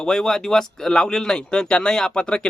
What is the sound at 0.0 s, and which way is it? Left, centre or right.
Speech, centre.